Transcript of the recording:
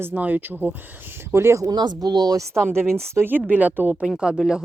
Знаю чого. Олег, у нас було ось там, де він стоїть, біля того пенька, біля.